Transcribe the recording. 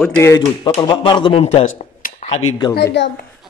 وانت يا جود بطل برضه ممتاز حبيب قلبي. هدب.